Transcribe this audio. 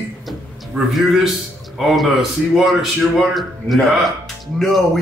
Review this on the Seawater, Shearwater? No. No, we